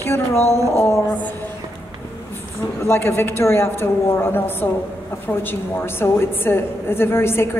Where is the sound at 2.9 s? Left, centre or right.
Left.